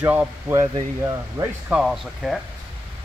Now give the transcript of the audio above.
Job where the race cars are kept.